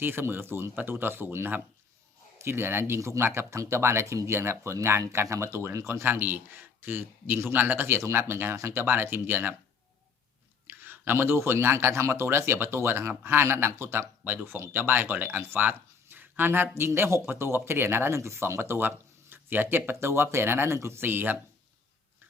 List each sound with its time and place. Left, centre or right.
0.0 s speech: right
10.7 s speech: right